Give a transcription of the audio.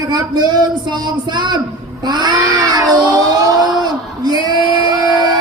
นะครับหนึ่งสองสามตาโอ เย้